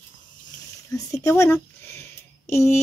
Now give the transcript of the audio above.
Así que bueno, y